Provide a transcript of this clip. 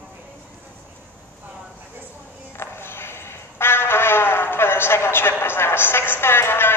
Now the ring for the second trip is number 639.